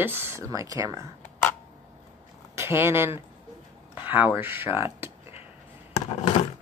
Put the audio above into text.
This is my camera. Canon PowerShot.